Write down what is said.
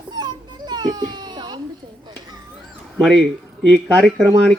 మరి ఈ కార్యక్రమానికి.